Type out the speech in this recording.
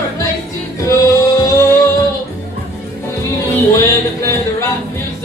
A place to go. Where they play the right music.